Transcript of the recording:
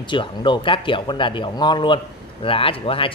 Trưởng đồ các kiểu, con đà điểu ngon luôn. Giá chỉ có 2.